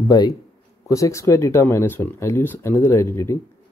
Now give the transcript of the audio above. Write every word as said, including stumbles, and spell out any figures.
By cosec square theta minus one. I'll use another identity.